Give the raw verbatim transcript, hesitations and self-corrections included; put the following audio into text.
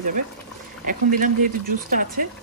যাবে। এখন দিলাম যেহেতু জুসটা আছে।